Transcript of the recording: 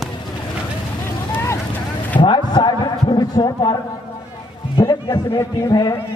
Right side पूर्वी छोर पर ब्लैक जर्सी में टीम है।